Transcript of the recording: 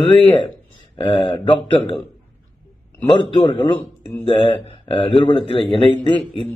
நிறைய டாக்டர்கள், மருத்துவர்களும் இந்த நிறுவனத்தில் இணைந்து இந்த